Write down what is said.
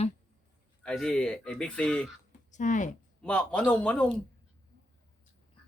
ไอ้ที่ไอ้บิ๊กซี ใช่ หมอหนุ่มหมอหนุ่ม